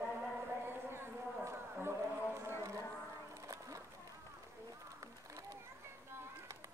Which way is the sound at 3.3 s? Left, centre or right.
Right.